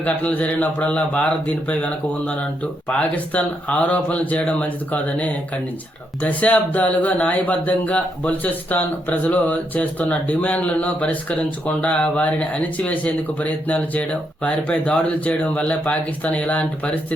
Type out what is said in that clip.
ఘటనలు జరిగినప్పుడల్లా భారత్ దీనిపై వెనక ఉందని అంటూ పాకిస్తాన్ ఆరోపణలు చేయడం మంచిది కాదని ఖండించారు. దశాబ్దాలుగా న్యాయబద్ధంగా బలూచిస్తాన్ ప్రజలు చేస్తున్న డిమాండ్లను పరిష్కరించకుండా వారిని అణిచివేసేందుకు ప్రయత్నాలు చేయడం, వారిపై దాడులు చేయడం వల్ల పాకిస్తాన్ ఇలాంటి పరిస్థితి.